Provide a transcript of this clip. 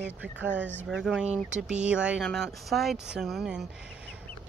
Because we're going to be letting them outside soon, and